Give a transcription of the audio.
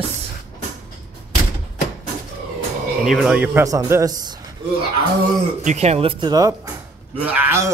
And even though you press on this, you can't lift it up.